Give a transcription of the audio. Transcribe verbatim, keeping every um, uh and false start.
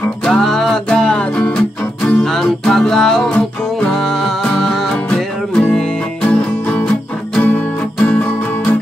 Dagat an paglaom ko nga pirmi.